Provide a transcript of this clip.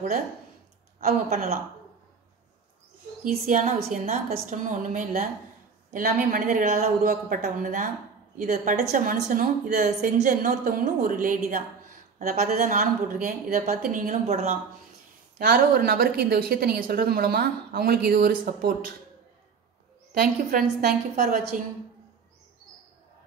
கூட அவங்க பண்ணலாம். ஈஸியான விஷயந்தான், கஷ்டம்னு ஒன்றுமே இல்லை. எல்லாமே மனிதர்களால் உருவாக்கப்பட்ட ஒன்று தான். இதை படைத்த மனுஷனும் இதை செஞ்ச இன்னொருத்தவங்களும் ஒரு லேடி தான். அதை பார்த்து தான் நானும் போட்டிருக்கேன். இதை பார்த்து நீங்களும் போடலாம். யாரோ ஒரு நபருக்கு இந்த விஷயத்தை நீங்கள் சொல்கிறது மூலமாக அவங்களுக்கு இது ஒரு support. Thank you friends, thank you for வாட்சிங்.